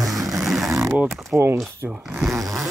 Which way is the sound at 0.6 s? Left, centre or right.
Right.